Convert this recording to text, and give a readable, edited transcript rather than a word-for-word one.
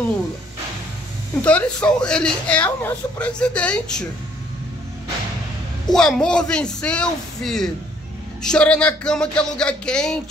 Lula. Então ele é o nosso presidente. O amor venceu, filho. Chora na cama que é lugar quente.